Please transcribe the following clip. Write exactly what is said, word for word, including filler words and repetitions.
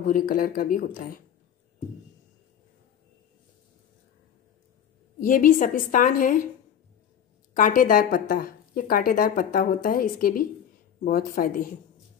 भूरे कलर का भी होता है। ये भी सपिस्तान है, कांटेदार पत्ता, ये कांटेदार पत्ता होता है, इसके भी बहुत फ़ायदे हैं।